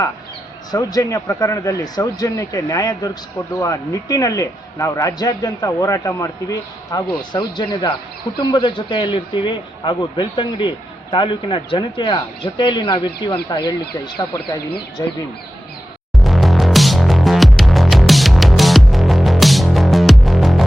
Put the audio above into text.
ಸೌಜನ್ಯ ಪ್ರಕರಣದಲ್ಲಿ ಸೌಜನ್ಯಕ್ಕೆ ನ್ಯಾಯ ದೊರಕಿಸಿಕೊಡುವ ನಿಟ್ಟಿನಲ್ಲಿ ನಾವು ರಾಜ್ಯಾದ್ಯಂತ ಹೋರಾಟ ಮಾಡ್ತೀವಿ ಹಾಗೂ ಸೌಜನ್ಯದ ಕುಟುಂಬದ ಜೊತೆಯಲ್ಲಿರ್ತೀವಿ ಹಾಗೂ ಬೆಳ್ತಂಗಡಿ ತಾಲೂಕಿನ ಜನತೆಯ ಜೊತೆಯಲ್ಲಿ ನಾವಿರ್ತೀವಿ ಅಂತ ಹೇಳಲಿಕ್ಕೆ ಇಷ್ಟಪಡ್ತಾ ಇದ್ದೀನಿ. ಜೈ ಭೀಮ್.